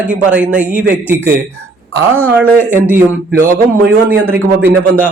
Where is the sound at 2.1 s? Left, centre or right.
Centre.